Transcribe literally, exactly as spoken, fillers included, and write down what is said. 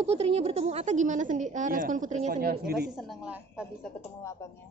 Putrinya bertemu Atta gimana sendi- uh, respon putrinya sendiri? Ya pasti senang lah, bisa ketemu abangnya.